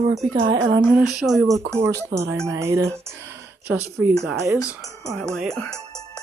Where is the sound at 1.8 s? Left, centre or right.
Right.